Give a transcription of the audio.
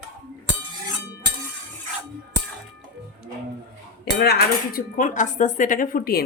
এবারে আরও কিছুক্ষণ আস্তে আস্তে এটাকে ফুটিয়ে।